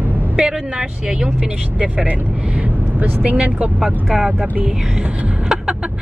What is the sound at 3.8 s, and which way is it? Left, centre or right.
Speech, centre.